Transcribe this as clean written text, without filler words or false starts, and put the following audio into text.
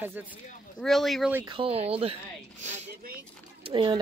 Because it's really, really cold. And